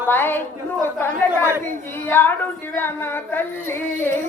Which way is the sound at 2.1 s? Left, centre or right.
Left.